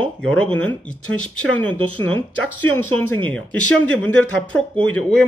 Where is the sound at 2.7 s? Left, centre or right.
Centre.